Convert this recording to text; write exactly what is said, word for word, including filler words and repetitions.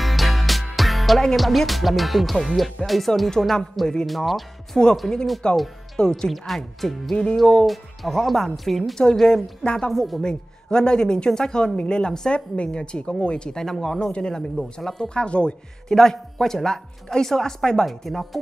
Có lẽ anh em đã biết là mình từng khởi nghiệp với Acer Nitro năm bởi vì nó phù hợp với những cái nhu cầu từ chỉnh ảnh, chỉnh video, gõ bàn phím, chơi game, đa tác vụ của mình. Gần đây thì mình chuyên trách hơn, mình lên làm sếp, mình chỉ có ngồi chỉ tay năm ngón thôi, cho nên là mình đổi sang laptop khác rồi. Thì đây, quay trở lại, Acer Aspire bảy thì nó cũng